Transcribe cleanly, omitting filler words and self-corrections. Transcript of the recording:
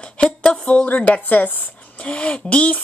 Hit the folder that says DC.